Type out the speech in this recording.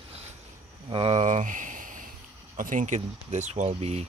I think this will be